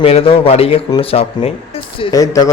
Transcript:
মেরে দেবো বাড়ি গিয়ে, কোনো চাপ নেই। এই দেখো।